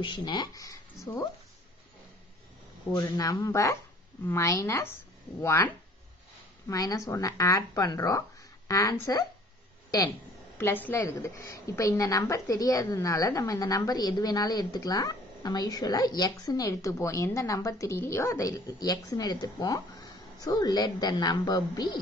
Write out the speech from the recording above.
Question. So ஒரு number -1 -1 add பண்ணுறோம், answer 10 ப்ளஸில் இருக்குது. இப்போ இந்த நம்பர் தெரியாததுனால நம்ம இந்த நம்பர் எது வேணாலும் எடுத்துக்கலாம். நம்ம யூஸ்வலாக எக்ஸ்ன்னு எடுத்துப்போம். எந்த நம்பர் தெரியலையோ அதை எக்ஸ்ன்னு எடுத்துப்போம். So let the number be.